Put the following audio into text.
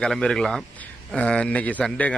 கிளம்பியிருக்கலாம். இன்றைக்கி சண்டே.